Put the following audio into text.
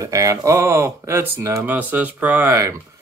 And oh, it's Nemesis Prime.